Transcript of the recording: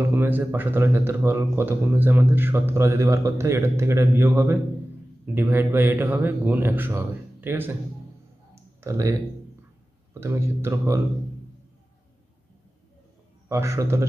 কমেছে, পার্শ্বতলের ক্ষেত্রফল কত কমেছে আমাদের শতকরা যদি বার করতে হয়, এটার থেকে এটা বিয়োগ হবে, ডিভাইড বাই এটা হবে, গুণ 100 হবে, ঠিক আছে। তাহলে প্রথমে ক্ষেত্রফল পার্শ্বতলের।